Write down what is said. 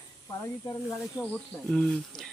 परागीकरण झाल्याशिवाय होत नाही.